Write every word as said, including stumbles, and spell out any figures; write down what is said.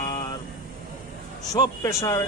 আর সব পেশার।